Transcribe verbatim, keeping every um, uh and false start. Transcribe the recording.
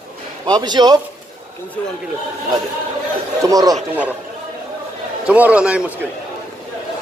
ما في شوف؟ One kilo. Tomorrow, tomorrow. Tomorrow nine mushkil.